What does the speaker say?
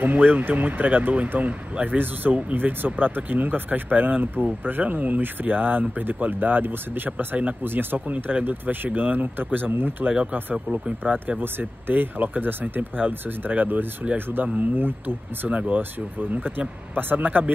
Como eu não tenho muito entregador, então às vezes em vez do seu prato aqui nunca ficar esperando pra já não esfriar, não perder qualidade, você deixa pra sair na cozinha só quando o entregador estiver chegando. Outra coisa muito legal que o Rafael colocou em prática é você ter a localização em tempo real dos seus entregadores. Isso lhe ajuda muito no seu negócio. Eu nunca tinha passado na cabeça.